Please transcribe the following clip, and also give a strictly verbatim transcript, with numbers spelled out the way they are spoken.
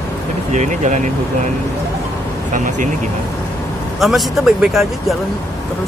Tapi sejauh ini jalanin hubungan sama sini gimana? Sama Sita baik-baik aja, jalan terus.